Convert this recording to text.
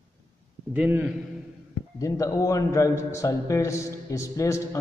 Then the oven dried soil paste is placed.